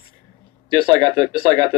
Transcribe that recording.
Just like at the.